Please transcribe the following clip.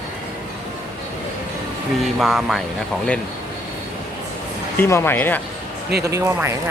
มีมาใหม่นะของเล่น ที่มาใหม่เนี่ย นี่ตัวนี้ก็มาใหม่เนี่ย